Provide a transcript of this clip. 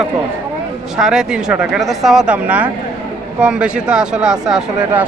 350 টাকা। এটা তো চাওয়া দাম না, কম বেশি তো আসলে আছে। আসলে এটা।